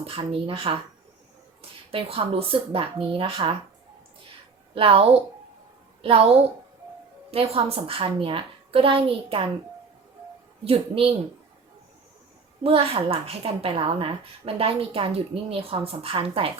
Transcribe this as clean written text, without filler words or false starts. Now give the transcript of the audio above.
มพันธ์นี้นะคะ เป็นความรู้สึกแบบนี้นะคะ แล้วในความสัมพันธ์เนี้ยก็ได้มีการหยุดนิ่ง เมื่อหันหลังให้กันไปแล้วนะ มันได้มีการหยุดนิ่งในความสัมพันธ์แต่